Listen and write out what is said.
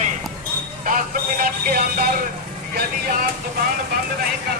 10 minute के अंदर यदि आप दुकान बंद नहीं कर।